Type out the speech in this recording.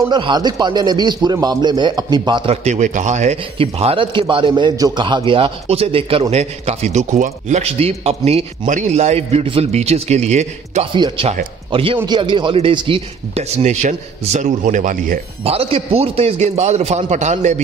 Allrounder Hardik Pandya ने भी इस पूरे मामले में अपनी बात रखते हुए कहा है कि भारत के बारे में जो कहा गया उसे देखकर उन्हें काफी दुख हुआ। लक्षद्वीप अपनी marine life, beautiful beaches के लिए काफी अच्छा है और ये उनकी अगली हॉलीडेज की डेस्टिनेशन जरूर होने वाली है। भारत के पूर्व तेज गेंदबाज इरफान पठान ने भी